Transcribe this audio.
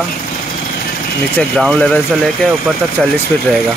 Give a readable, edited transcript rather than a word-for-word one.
नीचे ground level से लेके ऊपर तक 40 फीट रहेगा।